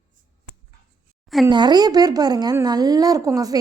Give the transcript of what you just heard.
And நிறைய பேர் பாருங்கள், நல்லா இருக்குங்க.